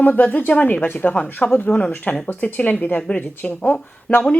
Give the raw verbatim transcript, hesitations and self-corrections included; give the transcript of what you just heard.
মোহাম্মদ বদরুজ্জামান নির্বাচিত হন। শপথ গ্রহণ অনুষ্ঠানে উপস্থিত ছিলেন বিধায়ক বীরজিৎ সিংহ, নবনির্বাচিত।